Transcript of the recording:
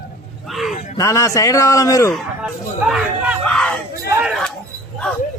నా సైడ్ రావాలా మీరు?